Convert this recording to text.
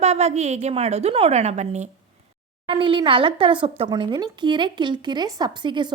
ಸುಲಭವಾಗಿ ಹೇಗೆ ಮಾಡೋದು ನೋಡೋಣ ಬನ್ನಿ. ನಾನಿಲ್ಲಿ 4 ಥರ ಸೊಪ್ಪು ತೊಗೊಂಡಿದ್ದೀನಿ. ಕೀರೆ, ಕಿಲ್ಕಿರೆ, ಸಬ್ಸಿಗೆ.